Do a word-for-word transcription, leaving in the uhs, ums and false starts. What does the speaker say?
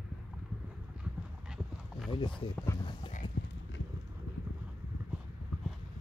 Egyre szépen mentek.